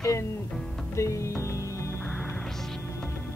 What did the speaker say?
In the